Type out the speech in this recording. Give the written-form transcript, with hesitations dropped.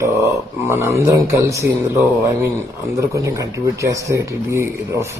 మనందరం కలిసి ఇందులో, I mean, అందరూ కొంచెం కంట్రిబ్యూట్ చేస్తే it will be of.